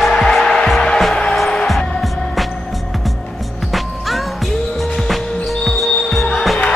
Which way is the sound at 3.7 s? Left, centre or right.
Centre.